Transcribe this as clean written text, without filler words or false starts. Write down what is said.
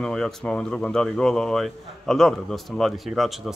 Iako smo ovom drugom dali gol, ali dobro, dosta mladih igrača, dosta.